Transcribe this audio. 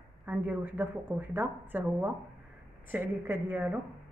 غندير وحده فوق وحده حتى هو التعليكه ديالو.